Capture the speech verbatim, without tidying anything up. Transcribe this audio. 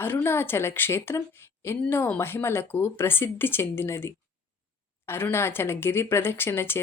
అరుణాచల క్షేత్రం ఎన్నో మహిమలకు ప్రసిద్ధి చెందినది. అరుణాచల గిరి ప్రదక్షిణ చే.